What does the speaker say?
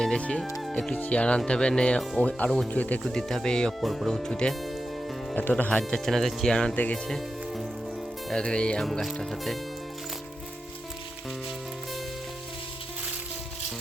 বেঁধেছি, একটু চেয়ার আনতে হবে, নে আরও উঁচুতে একটু দিতে হবে, এই অপর করে উঁচুতে। এতটা হাত যাচ্ছে না, তো চেয়ার আনতে গেছে। এই আম গাছটার সাথে।